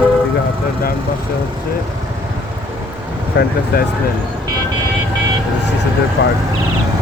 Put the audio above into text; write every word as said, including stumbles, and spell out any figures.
এদিকে হাতের ডান পাশে হচ্ছে ফ্যান্টাসি আইসল্যান্ড, শিশুদের পার্ক।